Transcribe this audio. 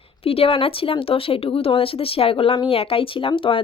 পিঠে বানাচ্ছিলাম, তো সেইটুকু তোমাদের সাথে শেয়ার করলাম। আমি একাই ছিলাম, তোমাদের।